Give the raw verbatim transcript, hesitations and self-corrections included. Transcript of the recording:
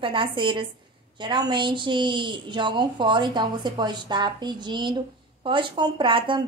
Pedaceiras geralmente jogam fora, então você pode estar pedindo, pode comprar também.